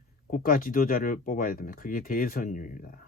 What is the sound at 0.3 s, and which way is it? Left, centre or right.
Speech, left.